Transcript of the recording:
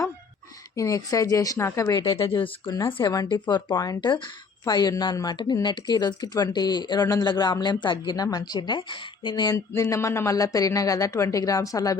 నేను ఎక్సర్సైజ్ చేసినాక వెయిట్ అయితే చూసుకున్నా, 74.5 ఉన్నా అనమాట. నిన్నటికి ఈ రోజుకి 200 గ్రాములు ఏం తగ్గినా మంచిగానే. నేను నిన్న మొన్న మళ్ళీ పెరిగినా కదా, 20 గ్రామ్స్ అలా.